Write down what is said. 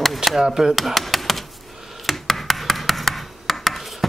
Tap it.